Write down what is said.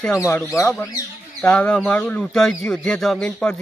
છે અમારું, બરાબર. તો હવે અમારું લૂંટાઈ ગયું જે જમીન પર.